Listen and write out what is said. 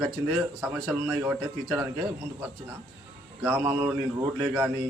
వచ్చింది సమస్యలు ఉన్నాయి కాబట్టి తీర్చడానికే ముందుకు వచ్చిన. గ్రామంలో నేను రోడ్లే కానీ.